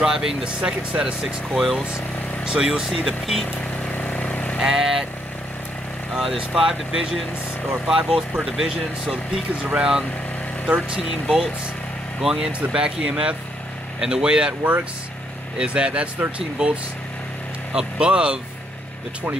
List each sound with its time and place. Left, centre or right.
0.0 s speech: centre
1.2 s speech: centre
2.9 s speech: centre
3.9 s vehicle: left
4.6 s speech: centre
6.1 s speech: centre
12.2 s speech: centre
15.6 s speech: right
17.7 s speech: right